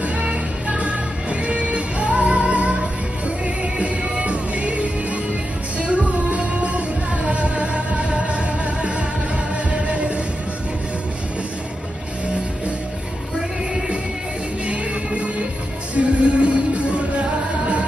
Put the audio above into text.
Bring me to life.